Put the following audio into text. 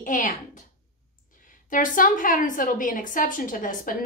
And. There are some patterns that'll be an exception to this, but